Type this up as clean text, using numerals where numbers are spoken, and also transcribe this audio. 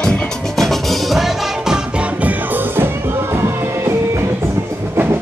Play that funky music.